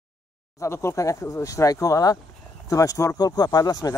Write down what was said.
Zadokolka nejak štrajkovala, to má štvorkolku a padla sme.